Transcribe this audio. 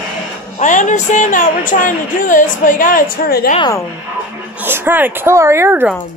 I understand that we're trying to do this, but you gotta turn it down. It's trying to kill our eardrums.